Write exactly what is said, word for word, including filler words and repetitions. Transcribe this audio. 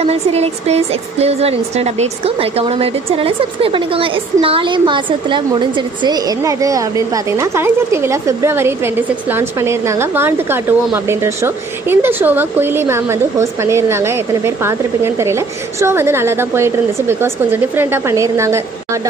Tamil serial express exclusive and instant அப்டேட்ஸ்க்கு மறக்காம நம்ம YouTube சேனலை சப்ஸ்கிரைப் பண்ணிக்கோங்க. எஸ், நாலே மாசத்துல முடிஞ்சிருச்சு. என்னது அப்படின்னு பார்த்தீங்கன்னா, கலைஞர் டிவியில் February twenty six launch பண்ணியிருந்தாங்க வாழ்ந்து காட்டுவோம் அப்படின்ற ஷோ. இந்த ஷோவை குயிலி மேம் வந்து ஹோஸ்ட் பண்ணியிருந்தாங்க. எத்தனை பேர் பார்த்துருப்பீங்கன்னு தெரியல. ஷோ வந்து நல்லா தான் போயிட்டு இருந்துச்சு. Because கொஞ்சம் டிஃப்ரெண்ட்டாக பண்ணியிருந்தாங்க.